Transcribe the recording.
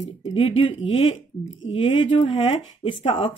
ये जो है इसका।